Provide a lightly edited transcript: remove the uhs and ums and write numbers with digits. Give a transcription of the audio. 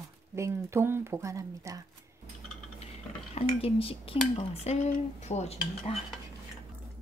냉동 보관합니다. 한 김 식힌 것을 부어줍니다.